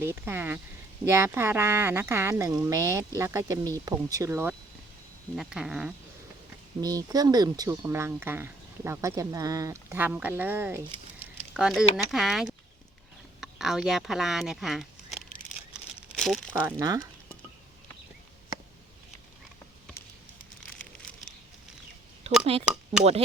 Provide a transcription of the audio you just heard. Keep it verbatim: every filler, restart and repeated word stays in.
ลิตรค่ะ ยาพารานะคะหนึ่งเม็ดแล้วก็จะมีผงชูรส นะคะ มีเครื่องดื่มชูกำลังค่ะ เราก็จะมาทำกันเลย ก่อนอื่นนะคะ เอายาพาราเนี่ยค่ะ ทุบก่อนเนาะ ทุบให้บดให้